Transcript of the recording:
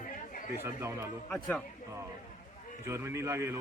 देशात जाऊन आलो. जर्मनीला गेलो.